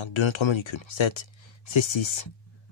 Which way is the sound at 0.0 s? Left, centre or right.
Left.